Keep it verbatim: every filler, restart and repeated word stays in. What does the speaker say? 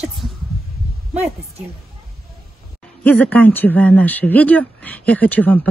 Мы это сделаем. И заканчивая наше видео, я хочу вам